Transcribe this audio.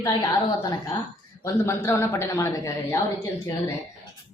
ಆರುವ ತನಕ ಒಂದು ಮಂತ್ರವನ್ನು ಪಠನೆ ಮಾಡಬೇಕಾಗಿದೆ. ಯಾವ ರೀತಿ ಅಂತ ಹೇಳಿದ್ರೆ.